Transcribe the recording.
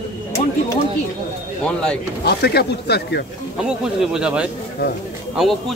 मोहन की मोहन लाइक। आपसे क्या पूछताछ किया? हमको कुछ नहीं पूछा भाई। हमको कुछ।